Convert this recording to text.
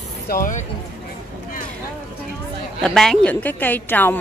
Là bán những cái cây trồng.